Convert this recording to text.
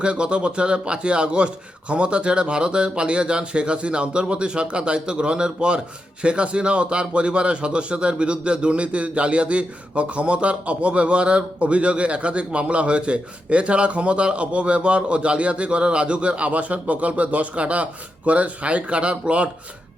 গত বছরের 5ই আগস্ট ক্ষমতা ছেড়ে ভারতে পালিয়ে যান শেখ হাসিনা। অন্তর্বর্তী সরকার দায়িত্ব গ্রহণের পর শেখ হাসিনা ও তার পরিবারের সদস্যদের বিরুদ্ধে দুর্নীতি, জালিয়াতি ও ক্ষমতার অপব্যবহারের অভিযোগে একাধিক মামলা হয়েছে। এছাড়া ক্ষমতার অপব্যবহার ও জালিয়াতি করে রাজউকের আবাসন প্রকল্পে 10 কাঠা করে 60 কাঠার প্লট।